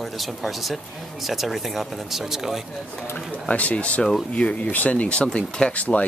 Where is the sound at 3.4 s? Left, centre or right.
Left.